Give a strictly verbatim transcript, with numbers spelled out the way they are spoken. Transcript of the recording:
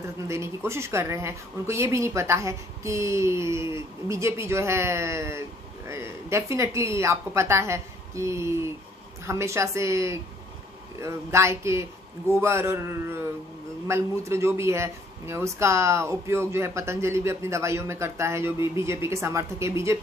रत्न देने की कोशिश कर रहे हैं। उनको ये भी नहीं पता है कि बीजेपी जो है डेफिनेटली आपको पता है कि हमेशा से गाय के गोबर और मलमूत्र जो भी है उसका उपयोग जो है पतंजलि भी अपनी दवाइयों में करता है, जो भी बीजेपी के समर्थक है। बीजेपी।